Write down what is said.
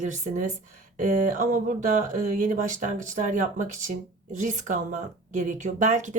Ama burada yeni başlangıçlar yapmak için risk alman gerekiyor. Belki de.